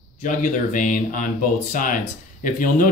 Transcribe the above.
Jugular vein on both sides. If you'll notice,